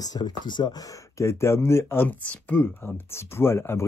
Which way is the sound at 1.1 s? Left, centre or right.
Left.